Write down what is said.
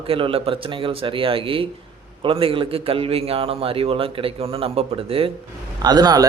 வாழ்க்கையில் உள்ள பிரச்சனைகள் சரியாகி குழந்தைகளுக்கு கல்வி, ஞானம், அறிவெல்லாம் கிடைக்கும்னு நம்பப்படுது. அதனால.